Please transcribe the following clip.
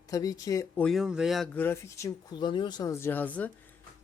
Tabii ki oyun veya grafik için kullanıyorsanız cihazı.